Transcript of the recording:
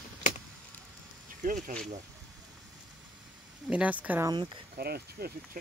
Çıkıyor mu çadırlar? Biraz karanlık. Karanlık çıkıyor.